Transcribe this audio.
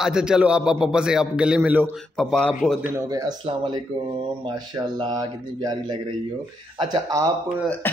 अच्छा चलो आप पापा से आप गले मिलो। पापा आप बहुत दिन हो गए। अस्सलाम वालेकुम, माशाअल्लाह कितनी प्यारी लग रही हो। अच्छा आप।